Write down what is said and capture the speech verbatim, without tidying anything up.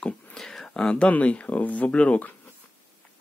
Данный воблерок.